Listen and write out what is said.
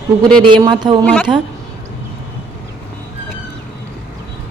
পুকুরের এ মাথা ও মাথা।